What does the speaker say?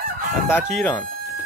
Já tá tirando.